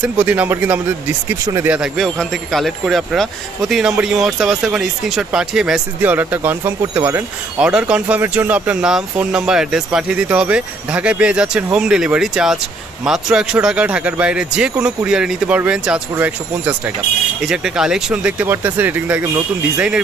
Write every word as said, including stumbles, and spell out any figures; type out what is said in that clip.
প্রতি নাম্বার কিন্তু আমাদের ডিসক্রিপশনে দেওয়া থাকবে, ওখান থেকে কালেক্ট করে আপনারা প্রতি নাম্বার ইমো হোয়াটসঅ্যাপ আছে, ওখানে স্ক্রিনশট পাঠিয়ে মেসেজ দিয়ে অর্ডারটা কনফার্ম করতে পারেন। অর্ডার কনফার্মের জন্য আপনার নাম, phone number, address পাঠিয়ে দিতে হবে। ঢাকায় পেয়ে যাচ্ছেন home delivery, charge মাত্র একশো টাকা। ঢাকার বাইরে যে কোনো কুরিয়ারে নিতে পারবেন, চার্জ পড়বে একশো পঞ্চাশ টাকা। এই যে একটা কালেকশন দেখতে পারতেছেন, এটা কিন্তু একদম নতুন ডিজাইনের।